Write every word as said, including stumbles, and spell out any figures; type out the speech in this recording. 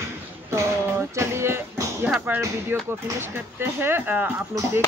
तो चलिए यहाँ पर वीडियो को फिनिश करते हैं। आप लोग देख।